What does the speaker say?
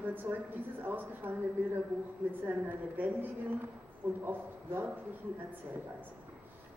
Überzeugt dieses ausgefallene Bilderbuch mit seiner lebendigen und oft wörtlichen Erzählweise.